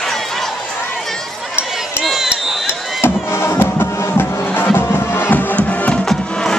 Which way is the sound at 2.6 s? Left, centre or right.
Left.